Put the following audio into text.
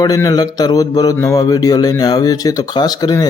ખેતીવાડીને લગતા રોજબરોજ નવા વીડિયો લઈને આવ્યો છે. તો ખાસ કરીને.